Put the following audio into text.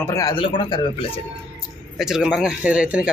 பாருங்க, அதில் கூட கருவேப்பிலை செடி வச்சுருக்கேன் பாருங்கள். இதில் எத்தனை.